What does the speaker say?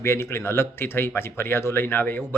બે નીકળીને અલગથી થઈ, પાછી ફરિયાદો લઈને આવે એવું.